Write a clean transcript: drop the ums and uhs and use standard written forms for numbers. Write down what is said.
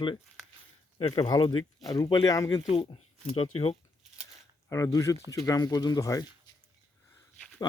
একটা ভালো দিক। আর রূপালী আম কিন্তু যতই হোক আপনার 200-300 গ্রাম পর্যন্ত হয়। তো।